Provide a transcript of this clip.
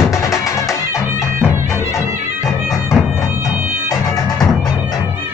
(no speech)